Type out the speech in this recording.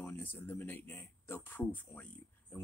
Is eliminate the proof on you. And